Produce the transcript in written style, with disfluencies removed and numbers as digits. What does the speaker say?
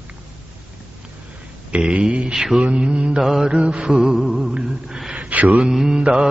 এই সুন্দর ফুল সুন্দর।